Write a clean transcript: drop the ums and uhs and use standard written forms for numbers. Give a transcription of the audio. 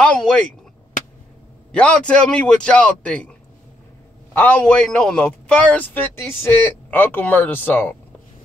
I'm waiting. Y'all tell me what y'all think. I'm waiting on the first 50 Cent Uncle Murda song.